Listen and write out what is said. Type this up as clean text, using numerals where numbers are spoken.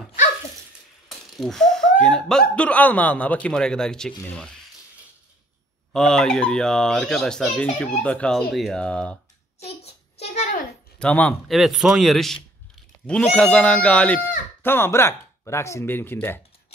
Uf, gene bak, dur, alma alma. Bakayım oraya kadar gidecek mi benim? Hayır ya arkadaşlar, benimki burada kaldı ya. Çek. Çek arabanı. Tamam, evet, son yarış. Bunu kazanan galip. Tamam, bırak. Bırak şimdi benimkinde.